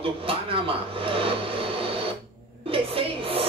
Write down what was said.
Do Panamá. 36.